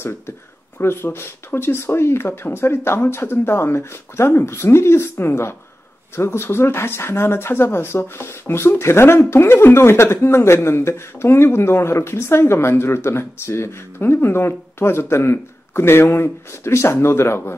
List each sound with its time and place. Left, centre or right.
0.7 s speech: left